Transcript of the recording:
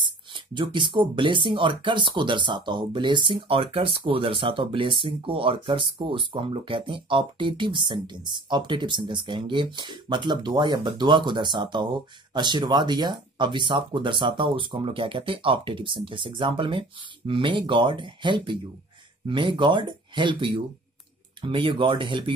जो किसको, ब्लेसिंग और कर्स को दर्शाता हो, ब्लेसिंग और कर्स को दर्शाता हो, ब्लेसिंग को और कर्स को, उसको हम लोग कहते हैं optative sentence. Optative sentence कहेंगे, मतलब दुआ या बददुआ को दर्शाता हो, आशीर्वाद या अभिशाप को दर्शाता हो, उसको हम लोग क्या कहते हैं, optative sentence. Example में may God help you, may God help you, may you God help you.